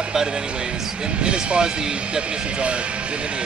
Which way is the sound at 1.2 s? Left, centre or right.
Right.